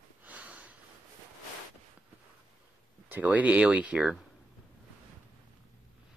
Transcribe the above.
Take away the AoE here.